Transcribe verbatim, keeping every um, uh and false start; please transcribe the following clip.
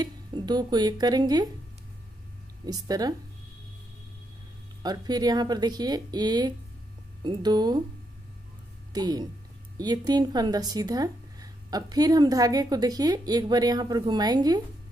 दो को एक करेंगे इस तरह, और फिर यहाँ पर देखिए एक दो तीन, ये तीन फंदा सीधा। अब फिर हम धागे को देखिए एक बार यहाँ पर घुमाएंगे।